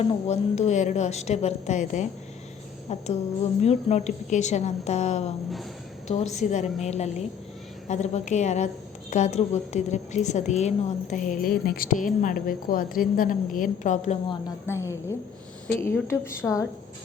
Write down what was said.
ಒಂದು ಎರಡು ಅಷ್ಟೇ ಬರ್ತಾ ಇದೆ. ಅದು ಮ್ಯೂಟ್ ನೋಟಿಫಿಕೇಷನ್ ಅಂತ ತೋರಿಸಿದ್ದಾರೆ ಮೇಲಲ್ಲಿ. ಅದ್ರ ಬಗ್ಗೆ ಯಾರಿಗಾದ್ರೂ ಗೊತ್ತಿದ್ದರೆ ಪ್ಲೀಸ್ ಅದು ಏನು ಅಂತ ಹೇಳಿ, ನೆಕ್ಸ್ಟ್ ಏನು ಮಾಡಬೇಕು, ಅದರಿಂದ ನಮ್ಗೆ ಏನು ಪ್ರಾಬ್ಲಮ್ಮು ಅನ್ನೋದನ್ನ ಹೇಳಿ. YouTube short.